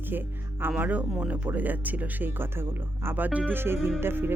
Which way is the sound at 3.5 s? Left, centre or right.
Right.